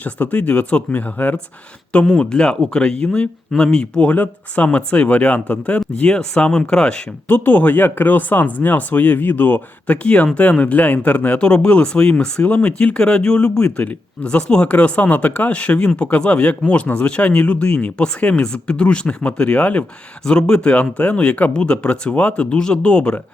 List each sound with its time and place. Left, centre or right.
0.0 s speech: left
2.1 s speech: centre
6.1 s speech: centre
7.3 s speech: left
9.8 s speech: left